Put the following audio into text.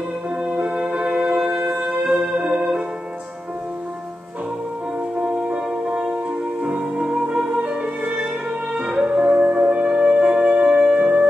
(no speech)